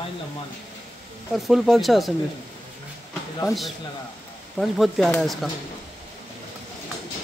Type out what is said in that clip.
और फुल पंच है हसन भाई, पंच बहुत प्यारा है इसका।